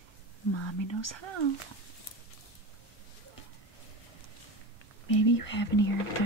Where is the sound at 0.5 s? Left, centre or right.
Left.